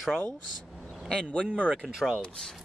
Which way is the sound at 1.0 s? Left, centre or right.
Left.